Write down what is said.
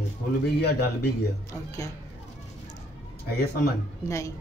खुल भी गया, डल भी गया। और क्या? है ये समझ? नहीं।